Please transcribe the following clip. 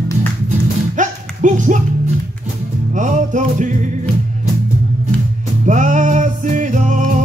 Hey, bourgeois, entendu passer dans.